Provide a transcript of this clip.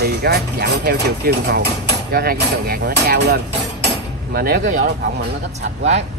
Thì các bác dặn theo chiều kim đồng hồ cho hai cái cầu gạt nó cao lên. Mà nếu cái vỏ đậu phộng mà nó tách sạch quá.